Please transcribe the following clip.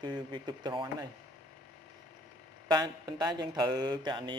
គឺវាគ្រប់គ្រាន់ហើយតែប៉ុន្តែយើងត្រូវកណនី។